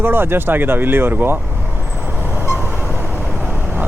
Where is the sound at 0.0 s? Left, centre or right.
Right.